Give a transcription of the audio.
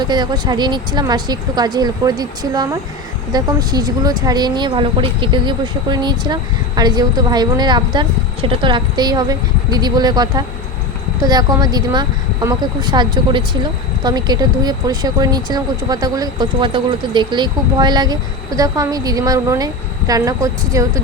দেখো ছাড়িয়ে নিচ্ছিলাম, মাসি একটু কাজে হেল্প করে দিচ্ছিলো আমার। তো দেখো আমি শীষগুলো ছাড়িয়ে নিয়ে ভালো করে কেটে দিয়ে পরিষ্কার করে নিয়েছিলাম। আর যেহেতু ভাই বোনের আবদার, সেটা তো রাখতেই হবে, দিদি বলে কথা। তো দেখো আমার দিদিমা আমাকে খুব সাহায্য করেছিল। তো আমি কেটে ধুয়ে পরিষ্কার করে নিয়েছিলাম কচু পাতাগুলো। কচু পাতাগুলো তো দেখলেই খুব ভয় লাগে। তো দেখো আমি দিদিমার উনুনে রান্না করছি, যেহেতু।